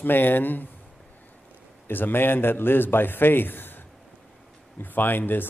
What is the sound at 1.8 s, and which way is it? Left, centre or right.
A man's voice, left.